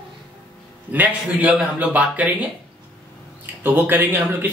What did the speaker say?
Next video में हम लोग बात करेंगे, तो वो करेंगे हम लोग।